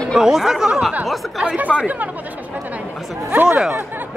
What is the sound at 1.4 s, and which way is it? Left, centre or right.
Speech, right.